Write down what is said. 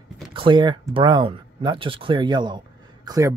Clear brown, not just clear yellow. Clear.